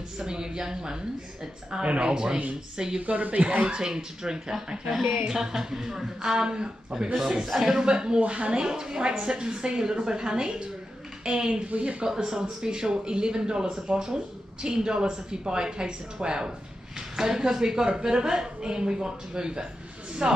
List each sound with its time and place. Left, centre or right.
0.2 s speech: right
1.8 s a woman's voice: right
3.0 s a woman's voice: right
3.6 s speech: right
7.4 s speech: centre
7.7 s speech: right
8.3 s a woman's voice: right
8.5 s a woman's voice: right
11.6 s a woman's voice: right
12.2 s speech: right